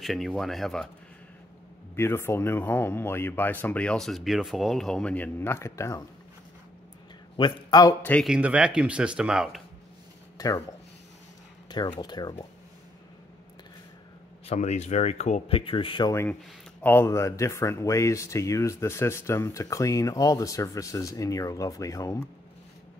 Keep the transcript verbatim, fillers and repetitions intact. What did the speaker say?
And you want to have a beautiful new home, well, you buy somebody else's beautiful old home and you knock it down without taking the vacuum system out. Terrible. Terrible, terrible. Some of these very cool pictures showing all the different ways to use the system to clean all the surfaces in your lovely home.